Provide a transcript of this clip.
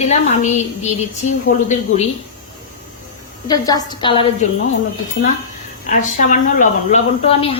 দিলাম, আমি দিয়ে দিচ্ছি হলুদের গুঁড়ি, এটা জাস্ট কালারের জন্য, অন্য কিছু না। আর সামান্য লবণ, লবণটাও আমি।